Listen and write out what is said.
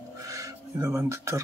இதை வந்து.